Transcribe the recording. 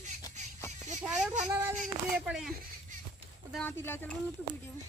ये थैले उठा ला, राजा, जो गिरे पड़े हैं। दांती ला चल बोलो तू वीडियो में।